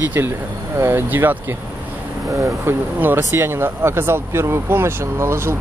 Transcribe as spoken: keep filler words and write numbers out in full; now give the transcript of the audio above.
Водитель э, девятки, э, хоть, ну, россиянина, оказал первую помощь, он наложил.